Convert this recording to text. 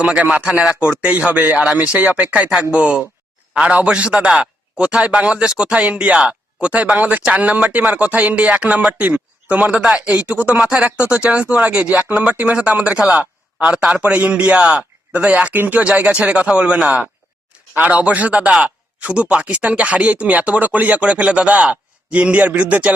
তোমাকে মাথা নেড়া করতেই হবে, আর আমি সেই অপেক্ষায় থাকবো। আর অবশেষে দাদা, কোথায় বাংলাদেশ, কোথায় ইন্ডিয়া, কোথায় বাংলাদেশ 4 নাম্বার টিম আর কোথায় ইন্ডিয়া 1 নাম্বার টিম। তোমার দাদা এইটুকু তো মাথায় রাখতে হতো চ্যালেঞ্জ তোমার আগে যে 1 নাম্বার টিমের সাথে আমাদের খেলা, আর তারপরে ইন্ডিয়া। দাদা 1 ইঞ্চিও জায়গা ছেড়ে কথা বলবে না। আর অবশেষে দাদা, শুধু পাকিস্তানকে হারিয়ে তুমি এত বড় কলিজা করে ফেলে দাদা যে ইন্ডিয়ার বিরুদ্ধে।